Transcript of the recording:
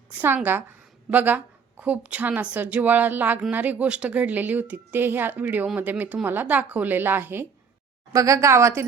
सांगा. बघा, खूप छान असं जिव्हाळा लागणारी गोष्ट घडलेली होती, ते ह्या व्हिडिओमध्ये मी तुम्हाला दाखवलेलं आहे. बघा, गावातील.